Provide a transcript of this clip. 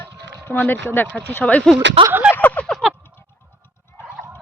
তোমাদেরকেও দেখাচ্ছি সবাই ফুল।